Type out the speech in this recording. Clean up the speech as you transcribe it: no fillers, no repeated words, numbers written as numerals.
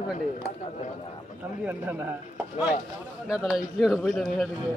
தம்பி வந்தானா? என்ன தலை இட்லியோட போயிட்டு.